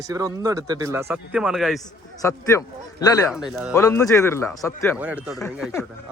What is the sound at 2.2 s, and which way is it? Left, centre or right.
Speech, centre.